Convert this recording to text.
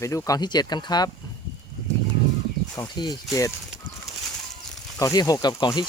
ไปดูกล่องที่ 7 กันครับ กล่องที่ 7 กล่องที่ 6 กับกล่องที่